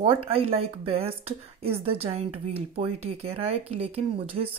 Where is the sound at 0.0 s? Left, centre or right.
Right.